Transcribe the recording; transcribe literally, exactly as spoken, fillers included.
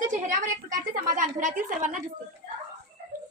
चेहऱ्यावर एक प्रकारचे समाधान घरातील सर्वांना दिसते.